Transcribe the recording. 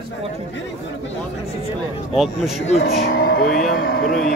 63. Bo'yi ham.